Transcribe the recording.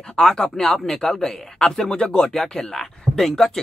आंख अपने आप निकल गई है। अब सिर्फ मुझे गोटियां खेलना है।